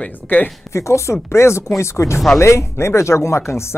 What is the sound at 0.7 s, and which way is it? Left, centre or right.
Speech, left.